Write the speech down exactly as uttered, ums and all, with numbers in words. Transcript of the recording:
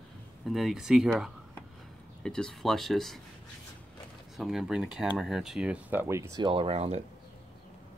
And then you can see here, it just flushes. So I'm gonna bring the camera here to you, that way you can see all around it.